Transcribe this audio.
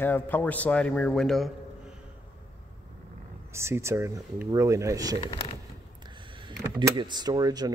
Have power sliding rear window. Seats are in really nice shape. You do get storage under.